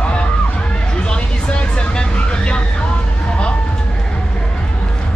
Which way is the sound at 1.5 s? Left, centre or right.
Left.